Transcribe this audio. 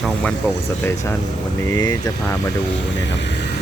ช่องบ้านโป่งสเตชันวันนี้จะพามาดูเนี่ยครับ